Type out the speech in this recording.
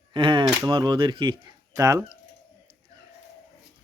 হ্যাঁ, তোমার বৌদির কি তাল।